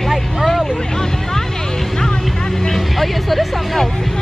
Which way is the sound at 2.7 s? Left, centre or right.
Centre.